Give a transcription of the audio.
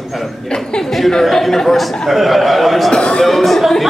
Kind of, computer universe, all your stuff knows.